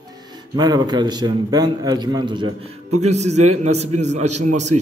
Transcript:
Merhaba kardeşlerim, ben Ercüment Hoca. Bugün size nasibinizin açılması